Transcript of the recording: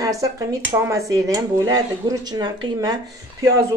Narsa qilmay solmasanglar ham bo'ladi. Guruchni qiyma, piyoz.